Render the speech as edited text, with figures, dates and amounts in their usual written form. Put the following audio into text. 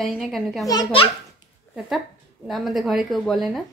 জানি না কেন কি আমাদের ঘরে আমাদের ঘরে কেউ বলে না।